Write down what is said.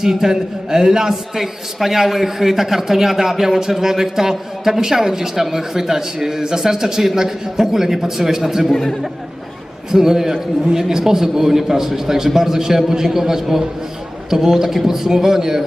Ten las tych wspaniałych, ta kartoniada biało-czerwonych, to musiało gdzieś tam chwytać za serce, czy jednak w ogóle nie patrzyłeś na trybuny? No nie, nie sposób było nie patrzeć, także bardzo chciałem podziękować, bo to było takie podsumowanie.